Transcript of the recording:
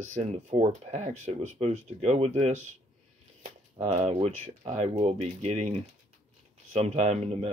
Send the 4 packs that was supposed to go with this, which I will be getting sometime in the